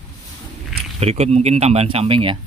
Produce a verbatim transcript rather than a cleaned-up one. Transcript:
Berikut mungkin tambahan samping ya.